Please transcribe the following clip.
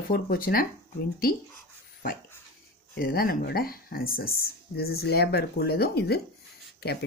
4 போச்சுன்னா 25. இதுதான் நம்மளோட answers. This is லேபருக்கு உள்ளதும் இது கேபிட்டல்.